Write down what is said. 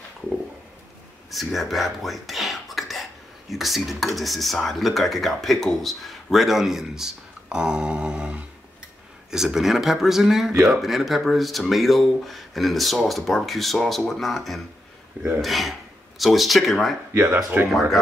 Cool. See that bad boy? Damn, look at that. You can see the goodness inside. It look like it got pickles, red onions. Is it banana peppers in there? Yep. Banana peppers, tomato, and then the sauce, the barbecue sauce or whatnot. And yeah. Damn. So it's chicken, right? Yeah, that's chicken. Oh my right.